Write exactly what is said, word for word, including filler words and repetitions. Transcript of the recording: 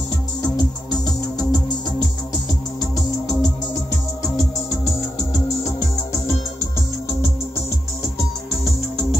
(no speech)